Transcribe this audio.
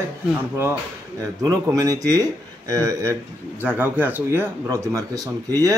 Arpho duno community ek jaga o khe achuk ye, borok demarcation khe ye.